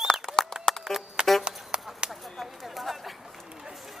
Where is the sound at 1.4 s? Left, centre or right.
Right.